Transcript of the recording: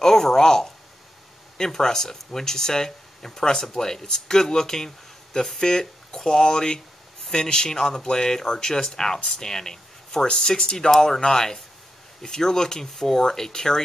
Overall, impressive, wouldn't you say? Impressive blade. It's good looking. The fit, quality, finishing on the blade are just outstanding. For a $60 knife, if you're looking for a carry